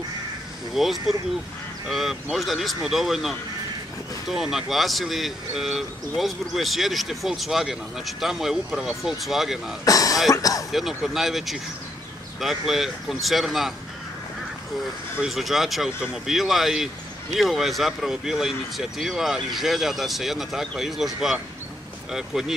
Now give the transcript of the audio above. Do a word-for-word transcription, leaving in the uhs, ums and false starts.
U Wolfsburgu. E, možda nismo dovoljno to naglasili, e, u Wolfsburgu je sjedište Volkswagena, znači tamo je uprava Volkswagena, naj, jednog od najvećih, dakle, koncerna proizvođača automobila, i njihova je zapravo bila inicijativa i želja da se jedna takva izložba kod njih.